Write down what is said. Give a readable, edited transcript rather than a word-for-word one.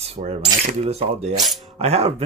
Swear, man, I could do this all day. I have been.